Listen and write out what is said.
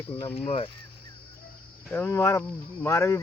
એક નંબર. મારે બી.